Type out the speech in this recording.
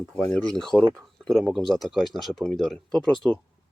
Występowanie różnych chorób, które mogą zaatakować nasze pomidory. Po prostu.